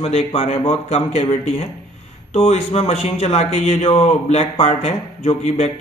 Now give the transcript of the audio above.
में देख पा रहे हैं बहुत कम कैविटी है। तो इसमें मशीन चला के ये जो ब्लैक पार्ट है जो कि।